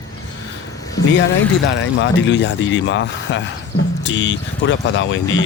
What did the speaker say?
နေရာတိုင်းဒေသတိုင်းမှာဒီလိုရာသီတွေမှာဒီဗုဒ္ဓဘာသာဝင်တွေ။